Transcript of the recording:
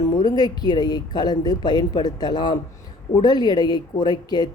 முருங்கைக்கீரையை கலந்து பயன்படுத்தலாம். உடல் எடையை குறைக்க.